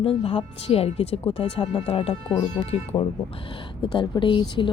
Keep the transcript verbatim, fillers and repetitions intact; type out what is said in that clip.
ভাবছি আর কি যে কোথায় ছাদনাতলাটা করবো, কি করব। তো তারপরে এই ছিল।